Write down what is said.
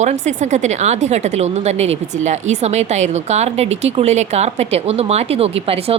Forensic സംഘത്തിന് ആദ്യഘട്ടത്തിൽ ഒന്നും തന്നെ ലഭിച്ചില്ല. ഈ സമയത്തായിരുന്നു കാറിന്റെ ഡിക്കിക്കുള്ളിലെ കാർപ്പറ്റ് ഒന്ന് മാറ്റി നോക്കി പരിശോധന.